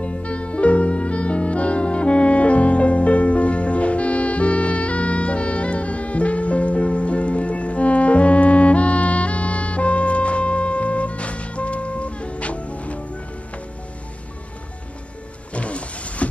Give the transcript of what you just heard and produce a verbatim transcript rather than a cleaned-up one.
(no speech)